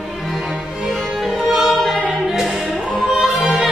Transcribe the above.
(no speech)